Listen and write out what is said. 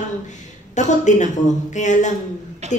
Takot din ako. Kaya lang,